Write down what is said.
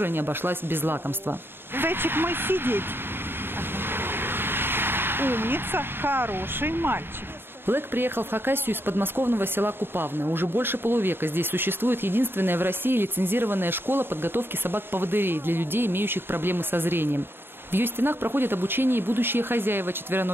Не обошлась без лакомства. Зайчик мой, сидеть. Умница, хороший мальчик. Лэк приехал в Хакасию из подмосковного села Купавна. Уже больше полувека здесь существует единственная в России лицензированная школа подготовки собак-поводырей для людей, имеющих проблемы со зрением. В ее стенах проходят обучение и будущие хозяева четвероногих.